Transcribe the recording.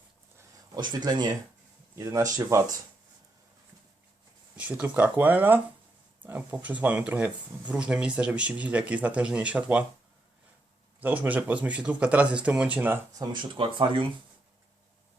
Oświetlenie 11 W. Świetlówka Aquaela. Poprzesłałem ją trochę w różne miejsca, żebyście widzieli, jakie jest natężenie światła. Załóżmy, że powiedzmy świetlówka teraz jest w tym momencie na samym środku akwarium.